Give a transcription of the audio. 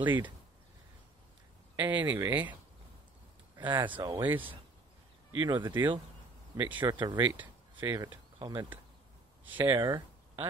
Lead. Anyway, as always, you know the deal. Make sure to rate, favorite, comment, share, and